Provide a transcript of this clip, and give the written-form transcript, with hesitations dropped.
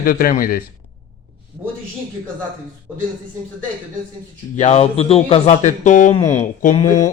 Дотримуйтесь. Будете жінки казати 1179, 1174. Я буду казати тому, кому.